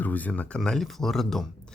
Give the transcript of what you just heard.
Друзі, на каналі Флорадом.